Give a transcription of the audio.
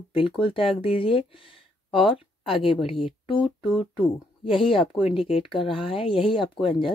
बिल्कुल त्याग दीजिए और आगे बढ़िए। 222 यही आपको इंडिकेट कर रहा है, यही आपको एंजल।